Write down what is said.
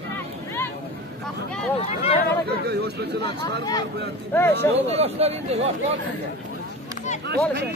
Yosh bachalar chiqarib qo'yapti. Yoshlar endi, yosh bor.